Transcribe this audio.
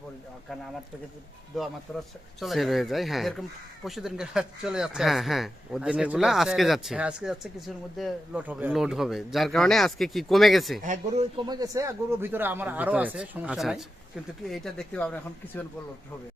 কারণ আমার প্যাকেজ দেওয়া মাত্র চলে সেল হয়ে যায়, হ্যাঁ। যেরকম পরশু দিন চলে যাচ্ছে। হ্যাঁ হ্যাঁ, ওই দিনেরগুলো আজকে যাচ্ছে। হ্যাঁ, আজকে যাচ্ছে, কিছুর মধ্যে লোড হবে। লোড হবে, যার কারণে আজকে কি কমে গেছে? হ্যাঁ, গরু কমে গেছে, আর গরুর ভিতরে আমার আরো আছে, সমস্যা নাই, কিন্তু কি এটা দেখতে পাবেন এখন কিছুক্ষণ পর লোড হবে।